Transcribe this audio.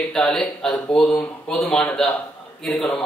கேட்டாலே அது போதுமானதா இருக்கணும்.